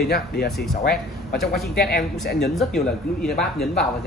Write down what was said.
Nhá, DAC 6S. Và trong quá trình test em cũng sẽ nhấn rất nhiều lần nút enable, nhấn vào và.